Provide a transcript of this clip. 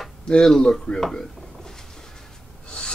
It'll look real good.